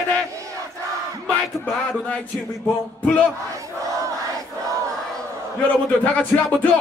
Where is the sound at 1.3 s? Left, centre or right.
Centre.